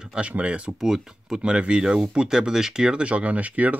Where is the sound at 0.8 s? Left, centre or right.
Centre.